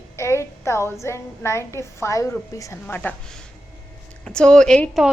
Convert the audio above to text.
8,095 rupees అనమాట. So 8,000.